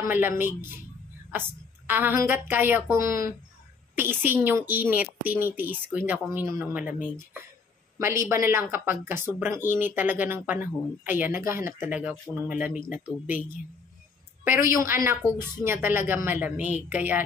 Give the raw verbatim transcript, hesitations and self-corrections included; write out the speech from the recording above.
Malamig. As, ah, hanggat kaya kong tiisin yung init, tinitiis ko, hindi ako uminom ng malamig. Maliban na lang kapag ka sobrang init talaga ng panahon, ayan, naghahanap talaga ako ng malamig na tubig. Pero yung anak ko, gusto niya talaga malamig. Kaya